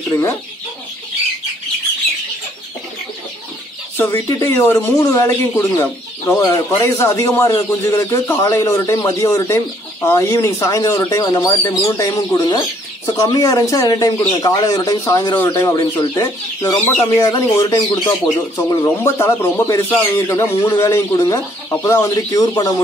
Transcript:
விட்டுருங்க. ஸோ விட்டுட்டு இது ஒரு 3 வேளைக்கும் கொடுங்க. குறைசா அதிகமாக இருக்கிற குஞ்சுகளுக்கு காலையில் ஒரு டைம், மதியம் ஒரு டைம், ஈவினிங் சாயந்தரம் ஒரு டைம், அந்த மாதிரி 3 டைமும் கொடுங்க. ஸோ கம்மியாக இருந்துச்சுன்னா 2 டைம் கொடுங்க, காலையில் ஒரு டைம், சாயந்தரம் ஒரு டைம் அப்படின்னு சொல்லிட்டு. இல்லை ரொம்ப கம்மியாக இருந்தால் நீங்கள் ஒரு டைம் கொடுத்தா போதும். ஸோ உங்களுக்கு ரொம்ப தலை ரொம்ப பெருசாக வாங்கியிருக்கோம்னா 3 வேளையும் கொடுங்க. அப்போதான் வந்துட்டு க்யூர் பண்ண முடியும்.